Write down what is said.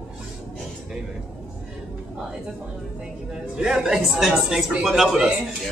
Anyway. Well, I definitely want to thank you guys. Yeah, thanks for putting up with us.